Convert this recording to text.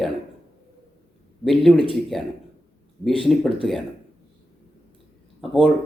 വെല്ലുവിളിച്ചിരിക്കുകയാണ്, ഭീഷണിപ്പെടുത്തുകയാണ്. അപ്പോൾ